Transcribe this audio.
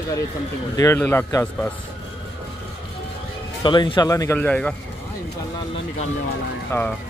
1.5 लाख के आसपास। चलो इंशाल्लाह निकल जाएगा। हाँ, इंशाल्लाह अल्लाह निकालने वाला है। हाँ।